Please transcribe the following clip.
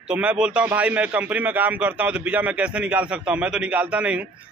तो मैं बोलता हूँ भाई मैं कंपनी में काम करता हूँ तो वीज़ा मैं कैसे निकाल सकता हूँ, मैं तो निकालता नहीं हूँ।